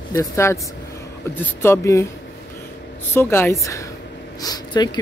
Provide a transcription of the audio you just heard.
They start disturbing. So guys, thank you.